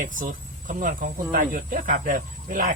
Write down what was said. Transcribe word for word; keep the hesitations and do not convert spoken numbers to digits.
ขสูตรคำนวณของคุณตาหยุดเด้อครับเด้อเวลา